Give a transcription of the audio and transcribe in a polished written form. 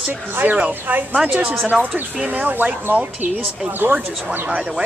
60. Munches is an altered female white Maltese, a gorgeous one, by the way.